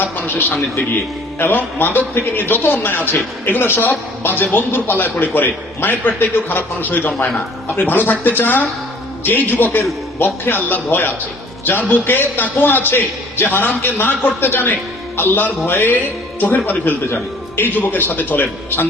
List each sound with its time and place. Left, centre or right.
0.0 s a man's voice: left